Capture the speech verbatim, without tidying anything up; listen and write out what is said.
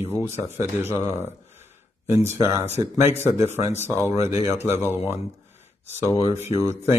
Niveau, ça fait déjà une différence. It makes a difference already at level one. So if you think